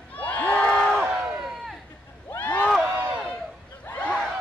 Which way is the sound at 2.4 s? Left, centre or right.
Left.